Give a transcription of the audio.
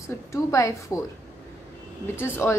So 2 by 4, which is